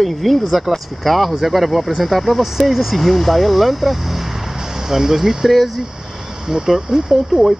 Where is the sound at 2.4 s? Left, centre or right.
Centre.